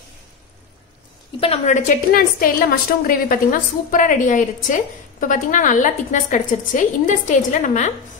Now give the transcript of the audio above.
இப்போ நம்மளோட செட்டிநாடு ஸ்டைலில் மஷ்ரூம் கிரேவி பார்த்தீங்கன்னா சூப்பராக ரெடி ஆயிருச்சு. இப்போ பார்த்தீங்கன்னா நல்லா திக்னஸ் கிடைச்சிருச்சு. இந்த ஸ்டேஜில் நம்ம